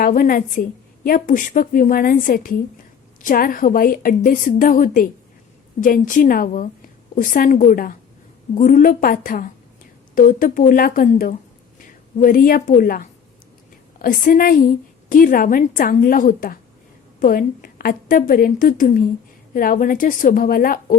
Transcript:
रावणाचे या पुष्पक विमानांसाठी चार हवाई अड्डेसुद्धा होते, ज्यांची नावं उसानगोडा, गुरुलोपाथा, तोतपोलाकंद, वरियापोला. असं नाही की रावण चांगला होता, पण आत्तापर्यंत तुम्ही रावणाच्या स्वभावाला.